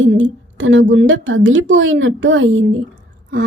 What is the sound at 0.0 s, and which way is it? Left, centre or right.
A woman's voice, right.